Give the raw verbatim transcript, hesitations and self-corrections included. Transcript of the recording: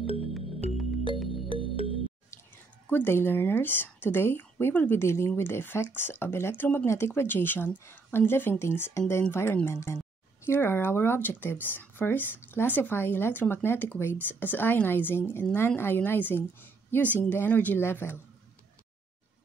Good day, learners. Today, we will be dealing with the effects of electromagnetic radiation on living things and the environment. Here are our objectives. First, classify electromagnetic waves as ionizing and non-ionizing using the energy level.